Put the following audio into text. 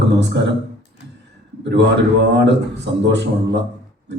നമസ്കാരം. ഒരുപാട് ഒരുപാട് സന്തോഷമുള്ള.